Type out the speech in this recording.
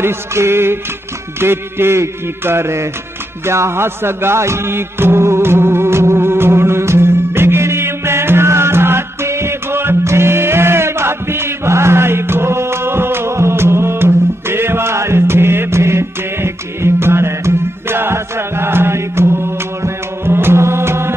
इसके बेटे की करे ब्याह सगाई कौन। बिगड़ी मैं राती गोती भाभी भाई को, बेवारिस के बेटे की करे ब्याह सगाई कौन।